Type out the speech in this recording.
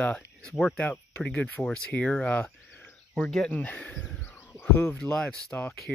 It's worked out pretty good for us here. We're getting hooved livestock